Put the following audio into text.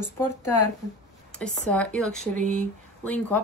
Sporta tērpu. Es ielikšu arī linku.